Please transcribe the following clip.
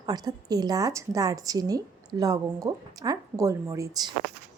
অর্থাৎ এলাচ, দারচিনি, লবঙ্গ আর গোলমরিচ।